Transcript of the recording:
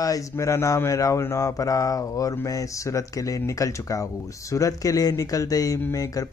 Guys, मेरा नाम है राहुल नवापरा और मैं सूरत के लिए निकल चुका हूँ। सूरत के लिए निकलते ही मैं घर।